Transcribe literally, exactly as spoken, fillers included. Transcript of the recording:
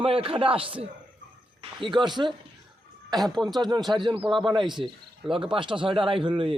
এখানে আসছে, কি করছে, পঞ্চাশ জন ষাট জন পোলা বানাইছে, লগে পাঁচটা ছয়টা রাইফেল লইয়ে।